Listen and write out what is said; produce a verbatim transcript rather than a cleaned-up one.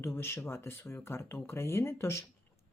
Вишивати свою карту України, тож.